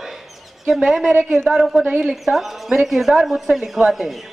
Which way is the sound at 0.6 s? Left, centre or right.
Centre.